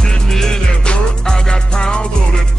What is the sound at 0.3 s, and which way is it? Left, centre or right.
Music, centre.